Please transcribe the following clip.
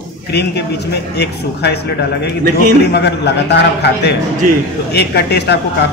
Cream के बीच में एक सूखा इसलिए डाला गया कि दो क्रीम अगर लगातार आप खाते हैं जी तो एक का टेस्ट आपको काफ़ी।